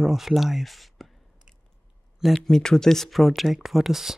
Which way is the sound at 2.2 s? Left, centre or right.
Centre.